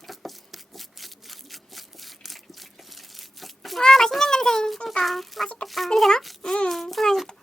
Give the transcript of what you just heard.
와, 맛있는 냄새. 그러니까 맛있겠다. 냄새나? 음. 장난 아니지.